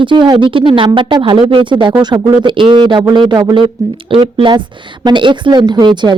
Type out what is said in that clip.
কিছুই হয়নি, কিন্তু নাম্বারটা ভালোই পেয়েছে। দেখো সবগুলোতে A, double A, double A, A plus, মানে এক্সেলেন্ট হয়েছে আর।